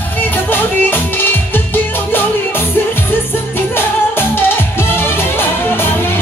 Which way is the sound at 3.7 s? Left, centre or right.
Left.